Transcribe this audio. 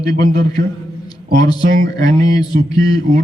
નદી બંદર છે. ઓરસંગ, એની, સુખી,